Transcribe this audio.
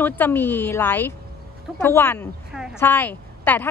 นุชจะมีไลฟ์ ทุกวัน ใช่ค่ะ ใช่ แต่ถ้า